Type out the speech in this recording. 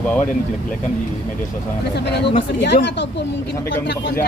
Bawa dan dijelek-jelekan di media sosial. Udah sampai ganggu pekerjaan ataupun mungkin sampai ganggu pekerjaan.